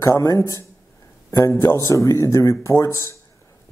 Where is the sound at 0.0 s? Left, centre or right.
Left.